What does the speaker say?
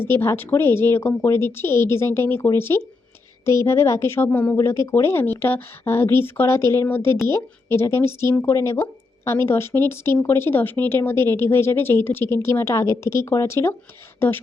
দিয়ে ভাঁজ করে এই যে এরকম করে দিচ্ছি, এই ডিজাইনটা আমি করেছি। তো এইভাবে বাকি সব মোমোগুলোকে করে আমি একটা গ্রিস করা তেলের মধ্যে দিয়ে এটাকে আমি স্টিম করে নেব। আমি 10 মিনিট স্টিম করেছি, 10 মিনিটের মধ্যে রেডি হয়ে যাবে, যেহেতু চিকেন কিমাটা আগের থেকেই করা ছিল। 10।